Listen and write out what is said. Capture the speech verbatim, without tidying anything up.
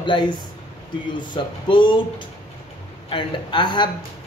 Obliged to your support, and I have.